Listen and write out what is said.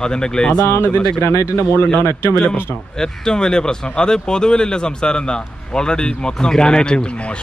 അതിന്റെ ഗ്ലേസിംഗ് അതാണ് ഇതിന്റെ ഗ്രാനൈറ്റിന്റെ മുകളിൽ ഉണ്ടാകുന്ന ഏറ്റവും വലിയ പ്രശ്നം. ഏറ്റവും വലിയ പ്രശ്നം. അത് പൊതുവിലുള്ള സംസാരം എന്താ, ഓൾറെഡി മൊത്തം ഗ്രാനൈറ്റ് മോശം.